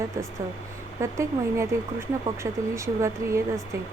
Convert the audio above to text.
असतं. प्रत्येक महिन्यातील कृष्ण पक्षातील ही शिवरात्री येत असते.